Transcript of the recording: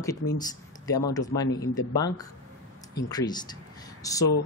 It means the amount of money in the bank increased. So